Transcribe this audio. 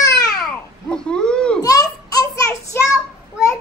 Woohoo! This is a show with.